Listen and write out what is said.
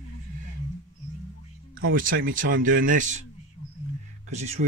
I always take my time doing this because it's